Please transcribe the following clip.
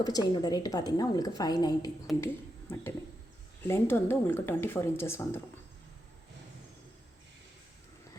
செயினோட rate பார்த்தீங்கன்னா உங்களுக்கு 590 மட்டுமே. லென்த் வந்து உங்களுக்கு 24 இன்ச்சஸ் வந்துடும்.